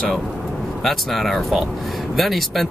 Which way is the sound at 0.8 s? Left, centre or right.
Centre.